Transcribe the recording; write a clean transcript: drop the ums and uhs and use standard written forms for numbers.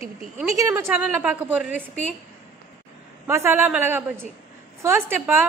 இன்னைக்கு நம்ம சேனலில் பார்க்க போகிற ரெசிபி மசாலா மிளகா பஜ்ஜி. ஃபர்ஸ்ட் ஸ்டெப்பாக